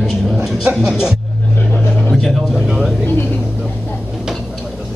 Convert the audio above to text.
You'll have to excuse us. We can't help it.